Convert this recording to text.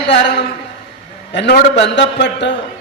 കാരണം എന്നോട് ബന്ധപ്പെട്ട്.